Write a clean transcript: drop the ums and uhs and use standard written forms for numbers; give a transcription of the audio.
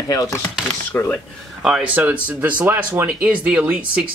Hell, just screw it. Alright, so this last one is the Elite